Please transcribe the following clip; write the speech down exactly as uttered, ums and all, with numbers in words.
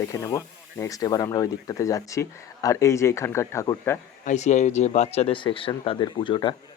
দেখে নেব। নেক্সট এবার আমরা ওই দিকটাতে যাচ্ছি। আর এই যে এখানকার ঠাকুরটা, আইসিআই যে বাচ্চাদের সেকশন, তাদের পুজোটা।